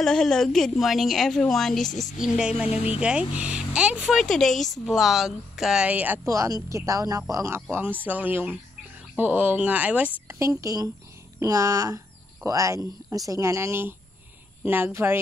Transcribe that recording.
Hello, hello. Good morning, everyone. This is Inday Manubigay. And for today's vlog, kay ato ang kitaw na ako ang psyllium. Oo nga, I was thinking nga kuan, unsay nga nani, nag.